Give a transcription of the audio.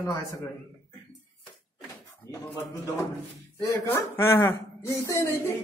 आहे सगळं. ए का? हा हा. इथे ना इथे.